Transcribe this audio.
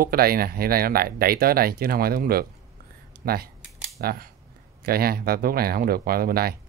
Tuốt cái đây nè, thì đây nó đẩy tới đây chứ không phải không được. Đây đó, ok ha, ta tuốt này không được qua bên đây.